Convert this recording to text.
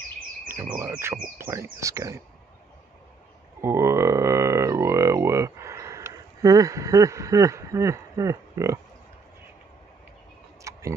I have a lot of trouble playing this game. Whoa, whoa, whoa.